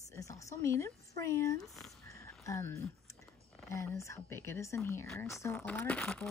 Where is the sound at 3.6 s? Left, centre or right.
Centre.